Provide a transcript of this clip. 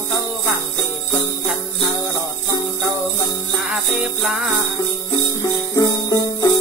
Câu vàng tếp phân khăn hơ lọt lòng câu ngân na tếp la.